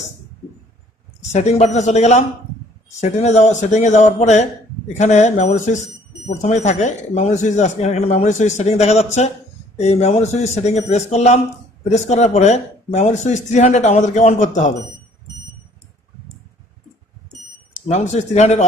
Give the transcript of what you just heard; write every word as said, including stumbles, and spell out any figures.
Setting বাটনে চলে গেলাম। সেটিংয়ে যাওয়া সেটিংয়ে যাওয়ার পরে এখানে মেমোরি সুইচ প্রথমেই থাকে, মেমোরি সুইচ, এখানে memory switch setting দেখা যাচ্ছে। এই মেমোরি সুইচ সেটিংয়ে প্রেস করলাম। প্রেস করার পরে memory switch three hundred আমাদেরকে অন করতে হবে। Memory switch three hundred.